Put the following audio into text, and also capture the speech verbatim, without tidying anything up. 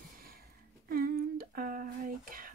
And I